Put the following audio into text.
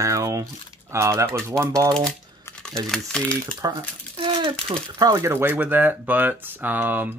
Now, that was one bottle. As you can see, could probably get away with that, but